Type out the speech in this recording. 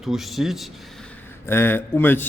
Tłuścić, umyć.